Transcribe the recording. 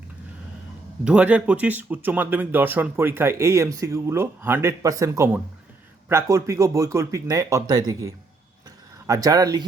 2025 উচ্চ মাধ্যমিক দর্শন পরীক্ষায় এই এমসিকিউগুলো 100% কমন, প্রাকল্পিক ও বৈকল্পিক ন্যায় অধ্যায় থেকে। আর যারা লিখিত